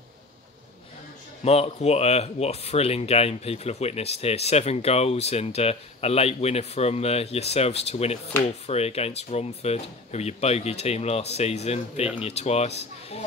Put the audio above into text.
Mark, what a thrilling game people have witnessed here. 7 goals and a late winner from yourselves to win it 4-3 against Romford, who were your bogey team last season, beating you twice.